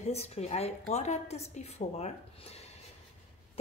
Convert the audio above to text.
History. I ordered this before.